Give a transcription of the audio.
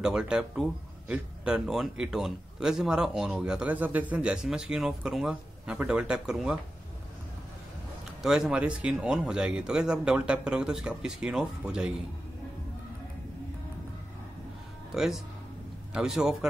Double tap to it turn on it on. तो guys हमारा on हो गया। तो गाइस आप देखते हैं जैसे ही मैं स्क्रीन ऑफ करूंगा, यहाँ पे डबल टैप करूंगा तो गाइस हमारी स्क्रीन ऑन हो जाएगी। तो गाइस आप डबल टैप करोगे तो इसकी आपकी स्क्रीन ऑफ हो जाएगी। तो गाइस अब इसे ऑफ कर।